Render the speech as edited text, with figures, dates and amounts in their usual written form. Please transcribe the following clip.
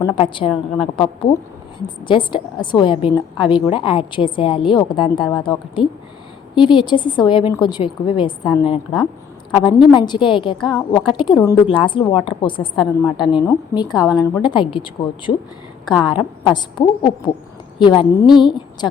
పచ్చెనగపప్పు, just soybean అవి కూడా add చేసేయాలి ఒకదాని తర్వాత ఒకటి. ఇవి వచ్చేసి సోయాబీన్ కొంచెం ఎక్కువే వేస్తాను నేను ఇక్కడ. అవన్నీ మంచిగా వేగాక ఒకటికి 2 గ్లాసులు వాటర్ పోసేస్తాను అనమాట నేను. మీకు కావాలనుకుంటే తగ్గించుకోవచ్చు. కారం, పసుపు, ఉప్పు ఇవన్నీ.